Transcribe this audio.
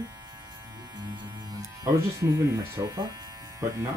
I was just moving my sofa, but not.